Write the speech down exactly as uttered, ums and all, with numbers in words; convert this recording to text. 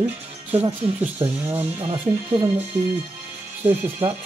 So that's interesting, um, and I think given that the Surface Laptop